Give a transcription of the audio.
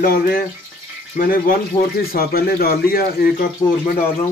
डाल रहे हैं। मैंने 1/4 हिस्सा पहले डाल लिया, 1 कप और मैं डाल रहा हूँ।